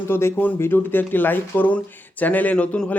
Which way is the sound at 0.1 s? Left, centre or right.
Left.